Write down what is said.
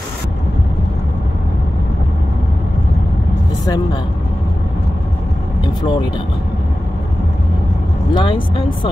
December in Florida. Nice and sunny.